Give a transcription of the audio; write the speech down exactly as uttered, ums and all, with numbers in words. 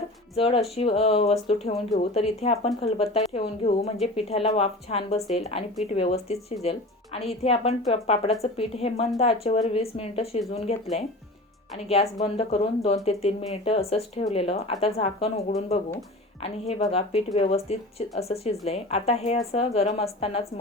जड अशी वस्तू ठेवून घेऊ. तर इथे आपण खलबत्ता ठेवून घेऊ, म्हणजे पिठाला वाफ छान बसेल आणि पीठ व्यवस्थित शिजेल. आणि इथे आपण पापडाचं पीठ हे मंद आचेवर वीस मिनिटं शिजवून घेतलं आहे आणि गॅस बंद करून दोन ते तीन मिनिटं असंच ठेवलेलं. आता झाकण उघडून बघू आणि हे बघा, पीठ व्यवस्थित असं शिजलं आहे. आता हे असं गरम असतानाच.